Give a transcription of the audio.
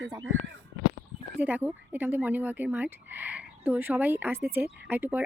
যাবো। যে দেখো, এটা আমাদের মর্নিং ওয়াকের মাঠ। তো সবাই আসতেছে, আর একটু পর।